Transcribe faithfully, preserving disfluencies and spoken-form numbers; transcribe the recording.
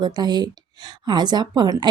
आहे. आज आपण.